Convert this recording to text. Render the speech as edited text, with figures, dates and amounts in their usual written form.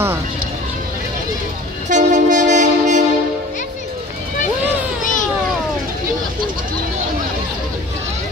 (no speech)